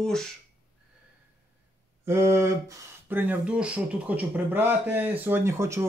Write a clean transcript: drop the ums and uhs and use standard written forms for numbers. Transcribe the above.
Душ. Прийняв душу, тут хочу прибрати. Сьогодні хочу.